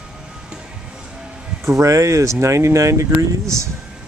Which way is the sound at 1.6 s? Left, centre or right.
Right.